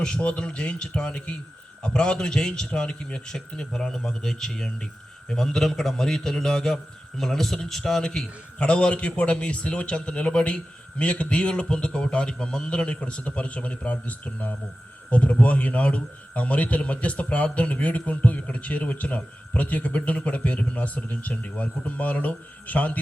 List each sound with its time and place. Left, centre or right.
0.0 s a man's voice: centre